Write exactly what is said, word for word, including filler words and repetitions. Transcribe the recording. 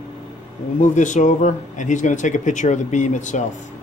We'll move this over, and he's gonna take a picture of the beam itself.